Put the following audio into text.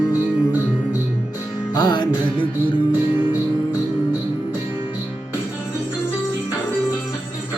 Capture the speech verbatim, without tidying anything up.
ఆ నలుగురు.